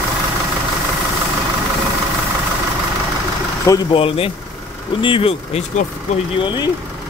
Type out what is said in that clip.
Show de bola, né? O nível a gente corrigiu ali.